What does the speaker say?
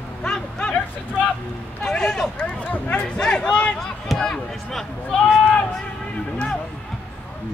Erickson drop! Erickson line!